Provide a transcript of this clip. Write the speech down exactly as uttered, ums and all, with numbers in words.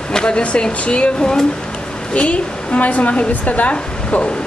Negócio de incentivo. E mais uma revista da Coach.